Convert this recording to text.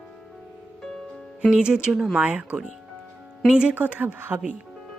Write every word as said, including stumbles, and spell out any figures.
নিজের জন্য মায়া করি, নিজের কথা ভাবি।